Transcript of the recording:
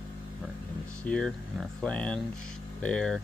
We're in here in our flange, there.